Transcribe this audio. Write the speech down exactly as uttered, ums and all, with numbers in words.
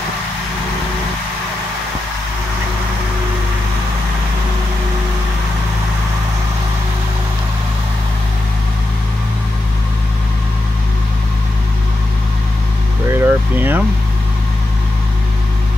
Great R P M.